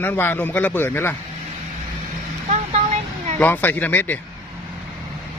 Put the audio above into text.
นั้นวางลงมันก็ระเบิดไหมล่ะ ต้องเล่นทีละ ลองใส่ทีละเม็ดดิ